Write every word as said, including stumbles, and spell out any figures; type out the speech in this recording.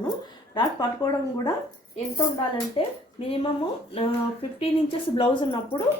Dot పట్టుకోవడం కూడా ఎంత ఉండాలంటే minimum fifteen inches blouse ఉన్నప్పుడు.